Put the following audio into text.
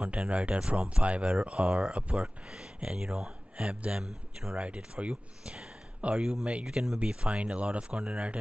Content writer from Fiverr or Upwork, and have them write it for you. Or you can maybe find a lot of content writer.